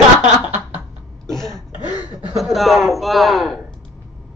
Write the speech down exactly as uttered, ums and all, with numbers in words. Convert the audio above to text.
What the fuck?